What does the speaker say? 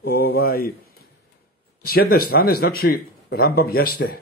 S jedne strane, znači, Rambam jeste